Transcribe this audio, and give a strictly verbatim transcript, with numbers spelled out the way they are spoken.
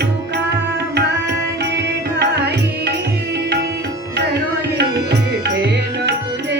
तुका म्हणे ठाई धरुनी ठेलो तुझे.